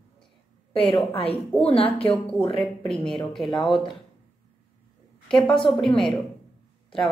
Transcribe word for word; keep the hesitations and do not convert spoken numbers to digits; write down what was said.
Pero hay una que ocurre primero que la otra. ¿Qué pasó primero?